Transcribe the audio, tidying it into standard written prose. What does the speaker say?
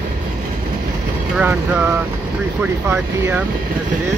Around 3:45 p.m. as it is.